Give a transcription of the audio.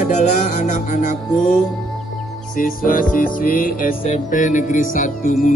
Adalah anak-anakku, siswa-siswi SMP Negeri 1.